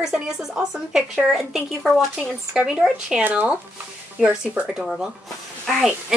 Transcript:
For sending us this awesome picture, and thank you for watching and subscribing to our channel. You are super adorable. All right, and